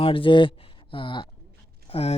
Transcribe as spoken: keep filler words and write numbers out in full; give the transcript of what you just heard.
যে।